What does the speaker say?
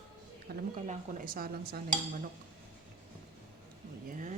Alam mo, kailangan ko na isalang sana yung manok. Ayan.